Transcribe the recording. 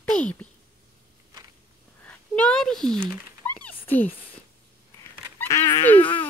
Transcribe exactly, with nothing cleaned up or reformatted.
Baby. Naughty. What is this? What is this?